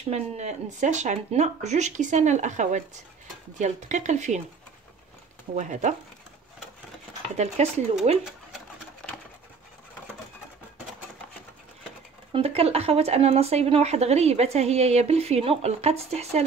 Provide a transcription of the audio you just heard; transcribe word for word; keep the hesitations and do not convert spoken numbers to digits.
ما ننساش عندنا جوج كيسان الأخوات ديال دقيق الفينو، هو هذا هذا الكاس الأول. نذكر الأخوات اننا صايبنا واحد غريبة حتى هي بالفينو لقات استحسان.